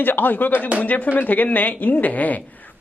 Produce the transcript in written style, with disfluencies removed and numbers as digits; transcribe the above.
이제 아, 이걸 가지고 문제 풀면 되겠네 인데.